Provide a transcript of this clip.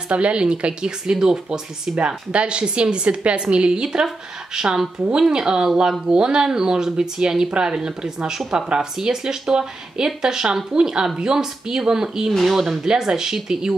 Оставляли никаких следов после себя. Дальше 75 мл шампунь Лагона, может быть, я неправильно произношу, поправьте, если что. Это шампунь объем с пивом и медом для защиты и